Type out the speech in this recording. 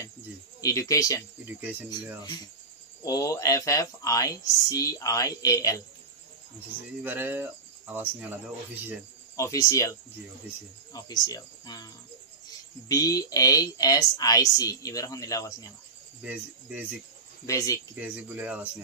Ji. Education. Education buli abas niyala. OFFICIAL. Ibare abas niyala de official. Official. Ji, official. Official. BASIC. Ibare hondilla abas niyala? Basic. Basic. Basic buli abas niyala.